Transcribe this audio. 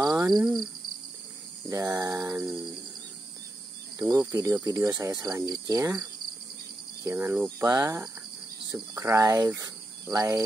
Dan tunggu video-video saya selanjutnya. Jangan lupa subscribe, like.